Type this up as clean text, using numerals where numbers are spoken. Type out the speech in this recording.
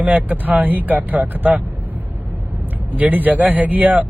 میں اک تھاں ہی اکٹھ رکھتا، جیہڑی جگہ ہیگی آ۔